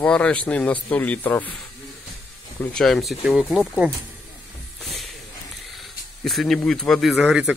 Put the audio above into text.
Варочный на 100 литров. Включаем сетевую кнопку. Если не будет воды, загорится.